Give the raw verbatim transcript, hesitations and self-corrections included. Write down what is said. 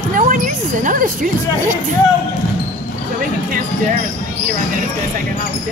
No one uses it. None of the students use it. So we can cancel Derrimus when the year runs out. It's going to second half.